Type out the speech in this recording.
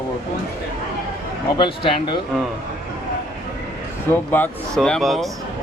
Mobile stand, soap box, soap box.